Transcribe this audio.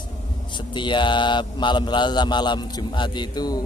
Setiap malam Selasa, malam Jumat itu.